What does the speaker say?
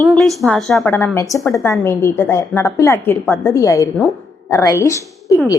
English ഭാഷാ പഠനം മെച്ചപ്പെടുത്താൻ വേണ്ടിയിട്ട് നടപ്പിലാക്കിയൊരു പദ്ധതിയായിരുന്നു റെലിഷ് ഇംഗ്ലീഷ്.